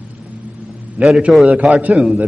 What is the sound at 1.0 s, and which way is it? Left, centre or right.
Speech, right.